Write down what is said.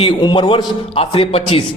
ઉંમર વર્ષ આશરે 25.